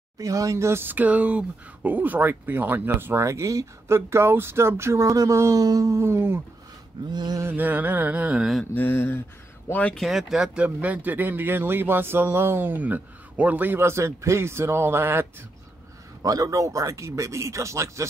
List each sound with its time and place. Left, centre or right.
0.2 s speech: right
7.1 s a sound: right
7.4 s speech: right
8.7 s speech: left
9.7 s speech: centre
9.9 s speech: centre; by 15.2 s right
16.2 s speech: right